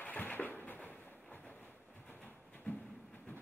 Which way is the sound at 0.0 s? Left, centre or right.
Left.